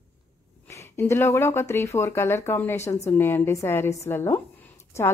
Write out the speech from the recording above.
ఇందులో కూడా ఒక 3-4 కలర్ కాంబినేషన్స్ ఉన్నాయండి శారీస్లలో. చాలా.